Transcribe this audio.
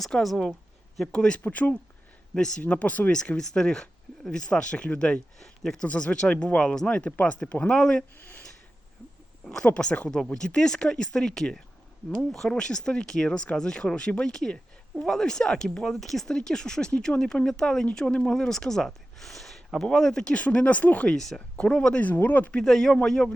Розказував, як колись почув десь на пасовиську від старих, від старших людей, як то зазвичай бувало, знаєте, пасти погнали. Хто пасе худобу? Дітиська і старики. Ну, хороші старики розказують хороші байки. Бували всякі, бували такі старики, що щось нічого не пам'ятали, нічого не могли розказати. А бували такі, що не наслухаєшся. Корова десь в город піде, йо-майо.